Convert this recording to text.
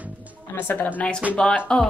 I'm gonna set that up nice. We bought, oh,